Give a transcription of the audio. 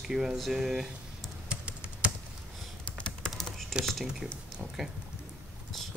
Queue as a testing queue. Okay, so.